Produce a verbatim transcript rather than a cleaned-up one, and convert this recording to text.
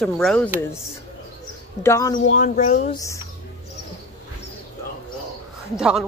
Some roses. Don Juan Rose. Don Juan. Don.